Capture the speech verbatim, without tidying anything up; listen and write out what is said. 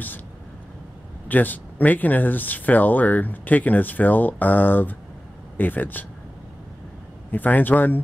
Just making his fill, or taking his fill of aphids. He finds one,